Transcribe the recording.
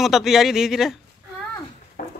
होता तैयारी धीरे धीरे। हाँ।